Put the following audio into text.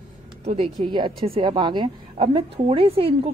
तो देखिए ये अच्छे से अब आ गए। अब मैं थोड़े से इनको